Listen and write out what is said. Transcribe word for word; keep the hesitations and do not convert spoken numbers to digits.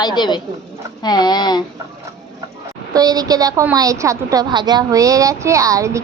দেবে। হ্যাঁ। তো এদিকে দেখো মায়ের ছাতুটা ভাজা হয়ে গেছে, আর এদিকে।